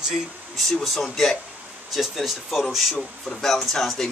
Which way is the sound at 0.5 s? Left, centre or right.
Centre.